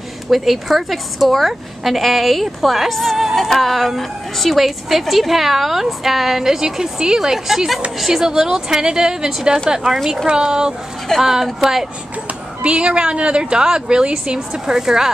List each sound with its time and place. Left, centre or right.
0.3 s a woman's voice: centre
12.6 s a woman's voice: right